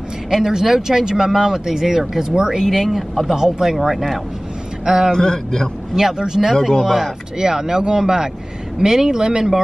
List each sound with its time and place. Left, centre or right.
0.3 s speech: right
3.0 s speech: centre
3.6 s speech: right
4.8 s speech: right
5.1 s a man's voice: left
5.9 s speech: centre